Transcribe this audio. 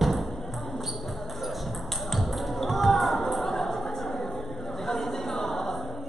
제가 선생님.